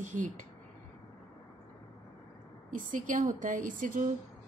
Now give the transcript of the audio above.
Heat. इससे क्या होता है, इससे जो